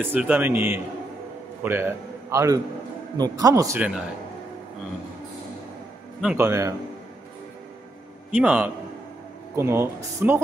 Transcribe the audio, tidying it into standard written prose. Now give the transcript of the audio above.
するためにこれあるのかもしれない。うん。なんかね、今このスマホ